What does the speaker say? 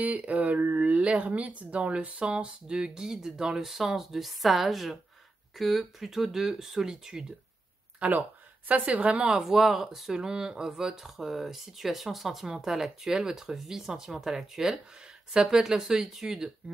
L'ermite dans le sens de guide, dans le sens de sage, que plutôt de solitude. Alors, ça c'est vraiment à voir selon votre situation sentimentale actuelle, votre vie sentimentale actuelle. Ça peut être la solitude,